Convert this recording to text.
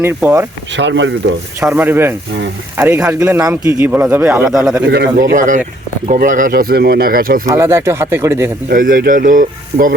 পর সার মারি দিতে হবে। সার মারিবেন। হ্যাঁ। আর এই ঘাসগুলোর নাম কি কি বলা যাবে? আলাদা আলাদা করে দেখান দেখি এখানে গবড়া হাতে। ঘাস, গবড়া ঘাস আছে, ময়না ঘাস আছে। আলাদা একটু হাতে করে দেখেন। এই যে এটা হলো গবড়া।